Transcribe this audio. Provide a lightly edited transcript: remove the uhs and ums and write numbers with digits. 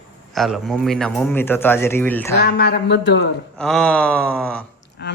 હાલો, મમ્મીના મમ્મી તો આજે રિવીલ થાય. આ મારા મધર. હા.